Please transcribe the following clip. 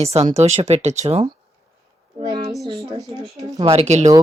సంతోషపెట్టుచు వారిని సంతోషపెట్టుచు వారికి.